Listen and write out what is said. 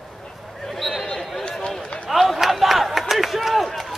Official!